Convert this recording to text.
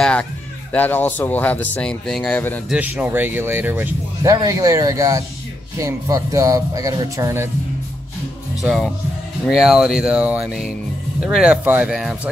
Back, that also will have the same thing. I have an additional regulator, which that regulator I got came fucked up. I got to return it. So in reality though, I mean, they're right at 5 amps.